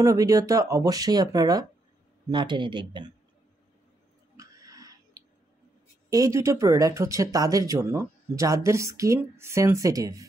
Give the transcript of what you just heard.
ভিডিওটা অবশ্যই আপনারা না টেনে দেখবেন। এই দুটো প্রোডাক্ট হচ্ছে তাদের জন্য যাদের স্কিন সেন্সিটিভ।